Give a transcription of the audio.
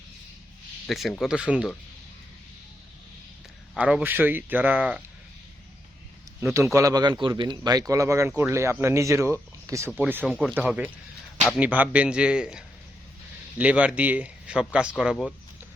দেখছেন কত সুন্দর। আর অবশ্যই যারা নতুন কলা বাগান করবেন, ভাই কলা বাগান করলে আপনার নিজেরও কিছু পরিশ্রম করতে হবে। আপনি ভাববেন যে লেবার দিয়ে সব কাজ করাবো।